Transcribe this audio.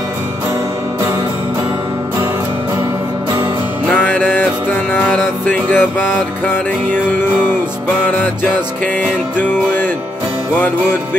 Night after night I think about cutting you loose, but I just can't do it. What would be